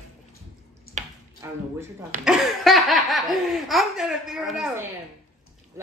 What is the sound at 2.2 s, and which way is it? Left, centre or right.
Laughter, centre.